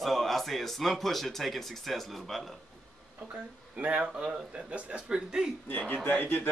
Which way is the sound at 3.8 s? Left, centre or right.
Right.